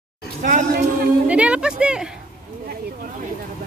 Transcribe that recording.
Dede lepas deh.